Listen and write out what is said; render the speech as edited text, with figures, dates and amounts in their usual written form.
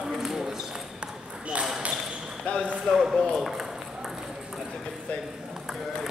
No, that was a slower ball. I took it the same.